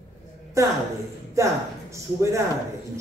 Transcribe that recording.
Tale da superare in